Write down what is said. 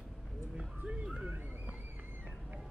めっちゃいいじゃん。